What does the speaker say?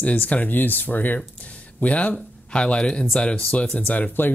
Is kind of used for here. We have highlighted inside of Swift, inside of